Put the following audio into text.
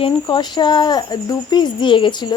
Chicken কষা 2 piece দিয়ে গেছিলো।